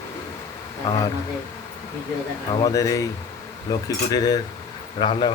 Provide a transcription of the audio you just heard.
আর আমাদের এই লক্ষ্মী কুটিরের রান্না।